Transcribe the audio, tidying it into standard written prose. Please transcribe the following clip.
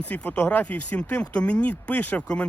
Ці фотографії всім тим, хто мені пише в коментарях.